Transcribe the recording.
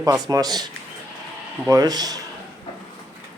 5 মাস বয়স।